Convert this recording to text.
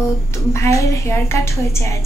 ভাইয়ের hair cut হয়েছে।